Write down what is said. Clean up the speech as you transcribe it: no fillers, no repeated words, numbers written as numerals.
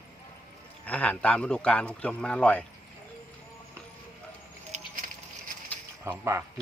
อาหารตามฤดูกาลคุณผู้ชมมันอร่อย ของป่า